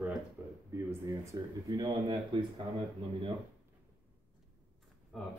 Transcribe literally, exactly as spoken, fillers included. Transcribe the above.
Correct, but B was the answer. If you know on that, please comment and let me know. Uh,